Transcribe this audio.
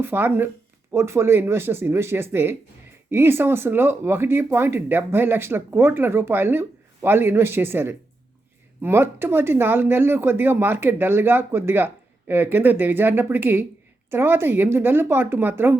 Foreign portfolio investors invest చేస్తే ఈ సంవత్సరంలో 1.70 లక్షల కోట్ల రూపాయలని వాళ్ళు ఇన్వెస్ట్ చేశారు. మొట్టమొదటి 4 నెలలు కొద్దిగా మార్కెట్ డల్గా కొద్దిగా కిందకు దిగజారినప్పటికీ తర్వాత 8 నెలల పాటు మాత్రం.